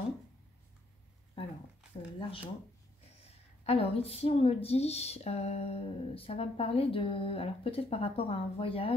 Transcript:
Alors, l'argent. Alors ici, on me dit, ça va me parler de... Alors peut-être par rapport à un voyage.